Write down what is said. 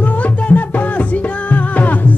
تینا پاسینا۔